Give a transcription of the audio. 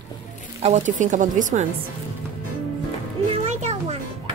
What do you think about these ones? No, I don't want.